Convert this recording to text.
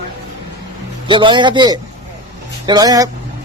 เรียบร้อยไหมครับพี่ เรียบร้อยไหมครับ